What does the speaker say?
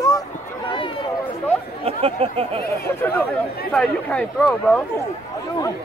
Say, you can't throw, bro.